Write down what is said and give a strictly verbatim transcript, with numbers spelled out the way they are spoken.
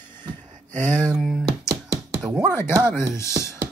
And the one I got is